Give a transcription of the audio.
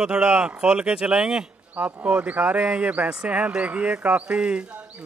थोड़ा खोल के चलाएंगे, आपको दिखा रहे हैं। ये भैंसें हैं, देखिए काफ़ी।